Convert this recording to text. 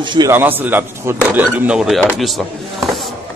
شو العناصر اللي عم تدخل الرئة اليمنى والرئه اليسرى.